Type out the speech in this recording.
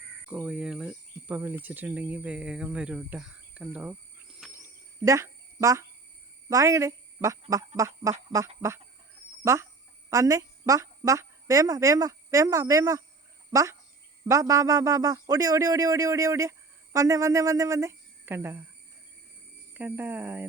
കോഴികൾ ഇപ്പോൾ വിളിച്ചിട്ടുണ്ടെങ്കിൽ വേഗം വരും കേട്ടോ. കണ്ടോ? ഡാ ബാ ബാ ഇങ്ങടെ ബാ ബാ ബാ ബാ ബാ ബാ ബാ വന്നേ ബാ ബാ വേം വാ വേം വാ വേം വാ വേം വാ ബാ ബാ ബാ ബാ ബാ ബാ ഓടി ഓടി ഓടി ഓടി ഓടി ഓടി വന്നേ വന്നേ വന്നേ വന്നേ. കണ്ടാ കണ്ടാ.